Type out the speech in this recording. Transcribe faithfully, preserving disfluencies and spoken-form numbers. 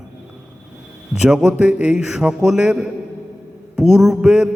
জগতে এই সকলের পূর্বের।